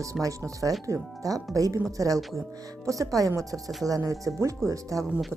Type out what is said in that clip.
Смачно з фетою та бейбі-моцарелкою. Посипаємо це все зеленою цибулькою, ставимо.